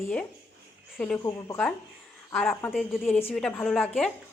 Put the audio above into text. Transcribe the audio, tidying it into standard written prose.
দিয়ে শরীরে খুব উপকার। আর আপনাদের যদি এই রেসিপিটা ভালো লাগে।